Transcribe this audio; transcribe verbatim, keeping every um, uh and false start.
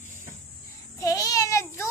Three and.